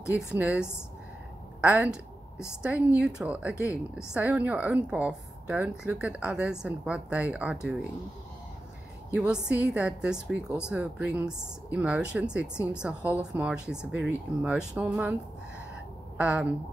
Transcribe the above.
Forgiveness, and stay neutral. Again, stay on your own path. Don't look at others and what they are doing. You will see that this week also brings emotions. It seems the whole of March is a very emotional month.